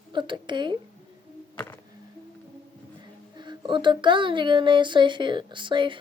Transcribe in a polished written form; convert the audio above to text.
Отакий. Отака, ну, тільки в неї сейф.